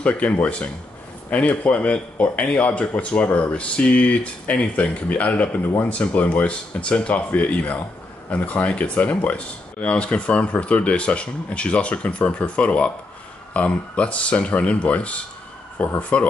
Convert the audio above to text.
Click invoicing. Any appointment or any object whatsoever, a receipt, anything can be added up into one simple invoice and sent off via email, and the client gets that invoice. Eliana's confirmed her third day session, and she's also confirmed her photo op. Let's send her an invoice for her photo.